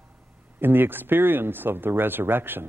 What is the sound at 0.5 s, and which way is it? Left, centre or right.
Speech, right.